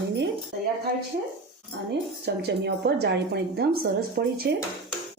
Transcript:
તૈયાર થાય છે અને ચમચમિયા ઉપર જાળી પણ એકદમ સરસ પડી છે.